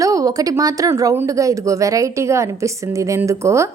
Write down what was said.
ఒకటి మాత్రం రౌండ్గా ఇదిగో వెరైటీగా అనిపిస్తుంది ఇది ఎందుకో.